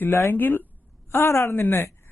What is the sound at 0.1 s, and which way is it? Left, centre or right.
Speech, left.